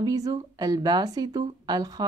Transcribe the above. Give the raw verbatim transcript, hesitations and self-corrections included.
Al-Basitu, Al.